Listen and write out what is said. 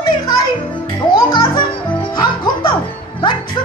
厉害，罗家庄航空岛，咱。